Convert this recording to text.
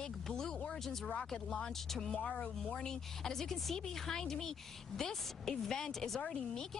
Blue Origin's rocket launch tomorrow morning. And as you can see behind me, this event is already making